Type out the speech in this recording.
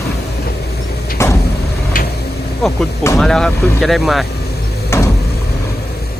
โอ้คุณปุ่มมาแล้วครับเพิ่งจะได้มา